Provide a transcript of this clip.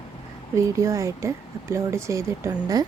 Video ആയിട്ട് upload ചെയ്തിട്ടുണ്ട്.